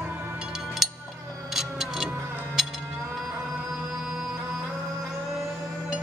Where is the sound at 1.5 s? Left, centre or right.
Centre.